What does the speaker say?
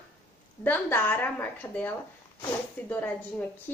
Dandara, a marca dela. Tem esse douradinho aqui.